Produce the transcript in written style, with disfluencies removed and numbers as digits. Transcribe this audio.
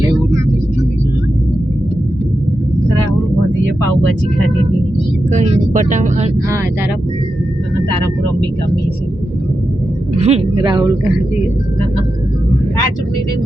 એ original જૂની. રાહુલ ગાંધીએ પાવભાજી ખાધી હતી. કઈ પટા? હા, તારા. તારાપુર અંબિકા મી છે. રાહુલ ગાંધી. આ ચૂંટણી.